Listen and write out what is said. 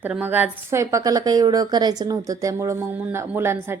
तर मग आज स्वयंपाकाला काही एवढं करायचं नव्हतं, त्यामुळं मग मुलांसाठी.